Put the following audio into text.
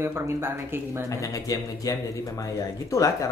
Permintaannya kayak gimana? Hanya ngejam ngejam, jadi memang ya gitulah cara.